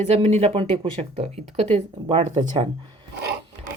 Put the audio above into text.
जमिनीला पण टेकू शकतं, इतकं ते वाढतं छान.